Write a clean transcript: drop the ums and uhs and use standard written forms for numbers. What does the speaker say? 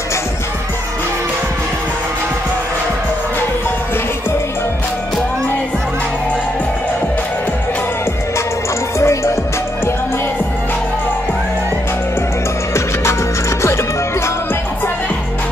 Put the on, make 'em come back.